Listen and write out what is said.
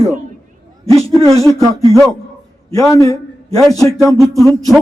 Hiçbir özlük hakkı yok. Yani gerçekten bu durum çok